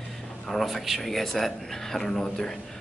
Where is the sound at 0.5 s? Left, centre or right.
Centre.